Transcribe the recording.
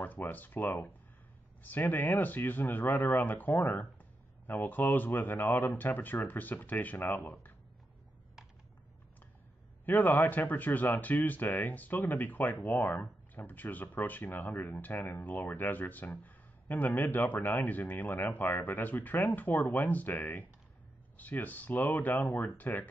Northwest flow. Santa Ana season is right around the corner, and we'll close with an autumn temperature and precipitation outlook. Here are the high temperatures on Tuesday. It's still going to be quite warm. Temperatures approaching 110 in the lower deserts and in the mid to upper 90s in the Inland Empire. But as we trend toward Wednesday, we'll see a slow downward tick.